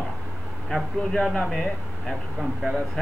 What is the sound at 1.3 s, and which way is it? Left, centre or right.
Speech, centre.